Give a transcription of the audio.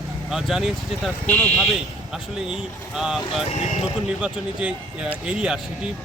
জানিয়েছে যে তারা কোনোভাবেই আসলে এই নতুন নির্বাচনী যে এরিয়া সেটি।